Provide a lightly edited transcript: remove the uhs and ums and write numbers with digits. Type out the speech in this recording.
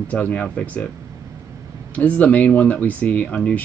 It tells me how to fix it. This is the main one that we see on